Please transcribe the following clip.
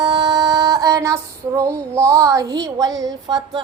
நஸ்ருல்லாஹி வல் ஃபத்ஹ்.